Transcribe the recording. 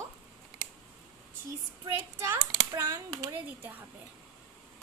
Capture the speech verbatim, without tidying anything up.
Cheese স্প্রেডটা প্রাণ ভরে দিতে হবে।